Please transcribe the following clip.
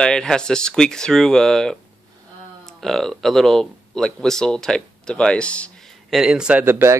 It has to squeak through a little like whistle type device, and inside the bag.